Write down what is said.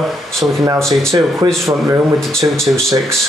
So we can now see two quiz front room with the 226.